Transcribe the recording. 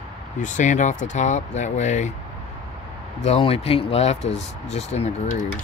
You sand off the top, that way the only paint left is just in the grooves.